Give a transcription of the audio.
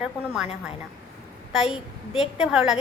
কোনো মানে হয় না। তাই দেখতে ভালো লাগে।